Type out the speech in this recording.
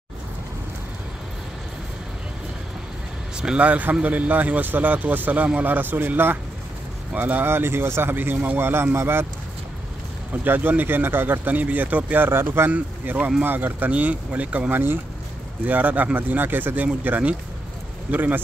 بسم الله، الحمد لله، والصلاة والسلام على رسول الله وعلى آله وصحبه ومن والاه، أما بعد. Hojjaajonni keenya ka agartanii biyya Itoophiyaa irraa dhufan yeroo ammaa agartanii walitti qabamanii ziyaaraadhaaf Madiinaa keessa deemu jiranii. Durri.